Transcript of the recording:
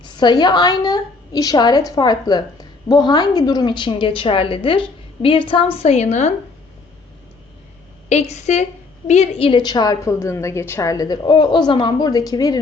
Sayı aynı, işaret farklı. Bu hangi durum için geçerlidir? Bir tam sayının eksi 1 ile çarpıldığında geçerlidir. O zaman buradaki